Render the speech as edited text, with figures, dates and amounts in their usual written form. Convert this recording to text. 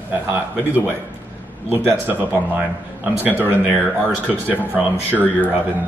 that hot. But either way, look that stuff up online. I'm just going to throw it in there. Ours cooks different from, I'm sure, your oven.